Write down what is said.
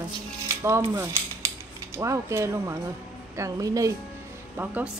Tôm rồi, quá ok luôn mọi người. Cần mini, bỏ cốt.